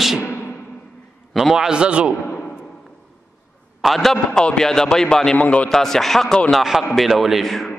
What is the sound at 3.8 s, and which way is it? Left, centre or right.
A man's voice, centre.